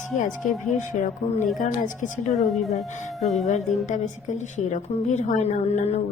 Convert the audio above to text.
আজকে ভিড় সেরকম নেই, কারণ আজকে ছিল রবিবার। রবিবার দিনটা বেসিক্যালি সেই রকম ভিড় হয় না অন্যান্য।